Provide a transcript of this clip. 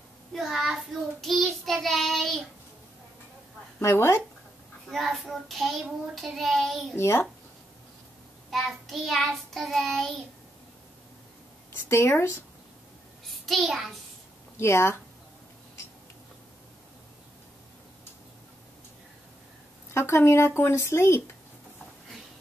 You have your teeth today. My what? You have your table today. Yep. You have stairs today. Stairs? Stairs. Yeah. How come you're not going to sleep?